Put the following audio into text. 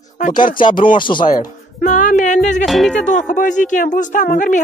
بہٕ کَرٕ ژےٚ برونٛٹھ سُہ سایڈ۔ نا، میانہِ دٔسۍ گژھِ نہٕ ژےٚ دھوکہٕ بٲزی کینٛہہ، بوٗزتھا؟ مگر مےٚ۔